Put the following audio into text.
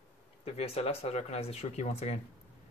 The VSLS has recognized the True Key once again.